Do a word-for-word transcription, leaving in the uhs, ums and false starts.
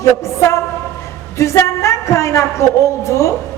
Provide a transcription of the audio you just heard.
Yapısal düzenden kaynaklı olduğu.